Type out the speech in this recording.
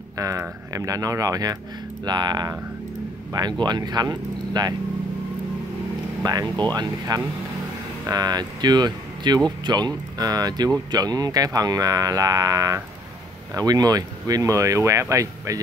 Em đã nói rồi ha, là bạn của anh Khánh đây, bạn của anh Khánh chưa boot chuẩn, chưa boot chuẩn cái phần là Win 10 UEFI. Bây